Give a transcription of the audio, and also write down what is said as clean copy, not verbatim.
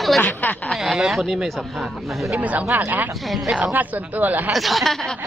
แหม แล้วคนนี้ไม่สัมภาษณ์ไม่ให้ คนนี้ไม่สัมภาษณ์นะไปสัมภาษณ์ส่วนตัวเหรอฮะ